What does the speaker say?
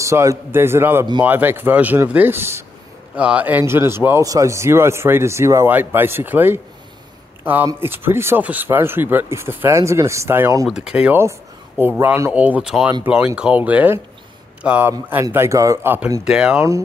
So there's another Mivec version of this engine as well. So 03 to 08 basically. It's pretty self-explanatory, but if the fans are going to stay on with the key off or run all the time blowing cold air, and they go up and down.